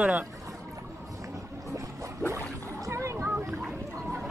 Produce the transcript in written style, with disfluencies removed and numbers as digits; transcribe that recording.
Voilà.